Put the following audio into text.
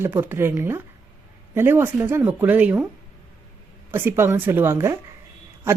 பொறுத்தவரைங்களா நிலைவாசலில் தான் நம்ம குலதெய்வம் வசிப்பாங்கன்னு சொல்லுவாங்க.